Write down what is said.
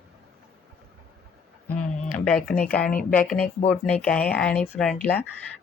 Back neck आणि back neck boat neck आहे आणि फ्रंटला.